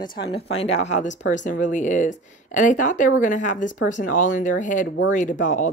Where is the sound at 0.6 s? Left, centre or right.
Left.